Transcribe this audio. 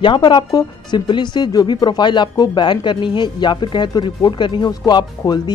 यहाँ पर आपको सिंपली से जो भी प्रोफाइल आपको बैन करनी है या फिर कहे तो रिपोर्ट करनी है उसको आप खोल।